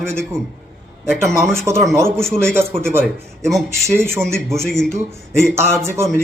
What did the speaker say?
ভেবে দেখুন, একটা মানুষ কতটা নরপশু হলে এই কাজ করতে পারে। এবং সেই সন্দীপ বসে কিন্তু এই আরজিকর।